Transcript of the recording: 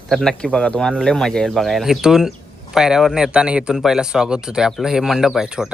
तर नक्की बघा, तुम्हाला लय मजा येईल बघायला. इथून पायऱ्यावर येताना इथून पहिला स्वागत होतंय आपलं. हे मंडप आहे छोटा.